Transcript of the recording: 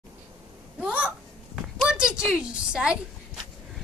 What? What did you say?